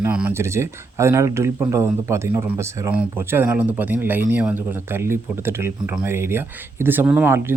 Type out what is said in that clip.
அமைஞ்சிருச்சு. அதனால் ட்ரில் பண்ணுறது வந்து பார்த்திங்கன்னா ரொம்ப சிரமம் போச்சு. அதனால் வந்து பார்த்திங்கன்னா லைனே வந்து கொஞ்சம் தள்ளி போட்டு ட்ரில் பண்ணுற மாதிரி ஐடியா. இது சம்மந்தமாக ஆல்ரெடி.